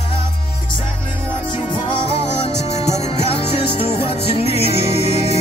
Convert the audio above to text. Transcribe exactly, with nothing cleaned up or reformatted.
Exactly what you want, but I got just what you need.